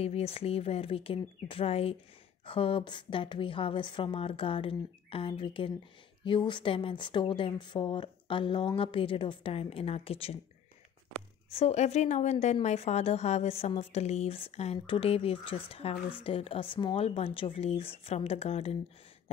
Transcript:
Previously, where we can dry herbs that we harvest from our garden and we can use them and store them for a longer period of time in our kitchen. So every now and then my father harvests some of the leaves, and today we've just harvested a small bunch of leaves from the garden.